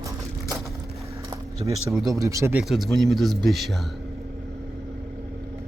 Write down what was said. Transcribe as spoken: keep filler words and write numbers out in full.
Żeby jeszcze był dobry przebieg, to dzwonimy do Zbysia.